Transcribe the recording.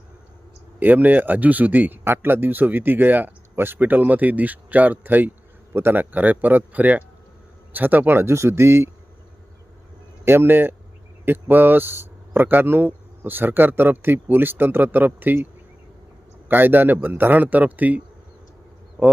એમને હજુ સુધી આટલા દિવસો વીતી ગયા, હોસ્પિટલમાંથી ડિસ્ચાર્જ થઈ પોતાના ઘરે પરત ફર્યા, છતાં પણ હજુ સુધી એમને એક બસ પ્રકારનું સરકાર તરફથી, પોલીસ તંત્ર તરફથી, કાયદા અને બંધારણ તરફથી.